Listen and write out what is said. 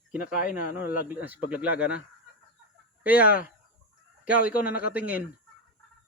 Kinakain na, ano, paglaglaga na. Kaya, ikaw na nakatingin,